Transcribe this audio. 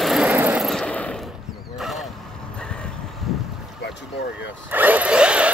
Where am I? Buy two more, I guess.